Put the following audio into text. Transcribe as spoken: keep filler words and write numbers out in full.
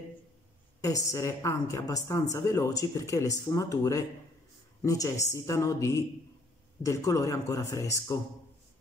Essere anche abbastanza veloci perché le sfumature necessitano di, del colore ancora fresco.